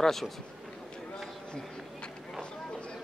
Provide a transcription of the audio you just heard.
Gracias.